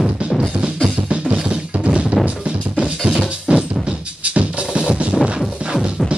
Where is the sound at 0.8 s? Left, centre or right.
Right.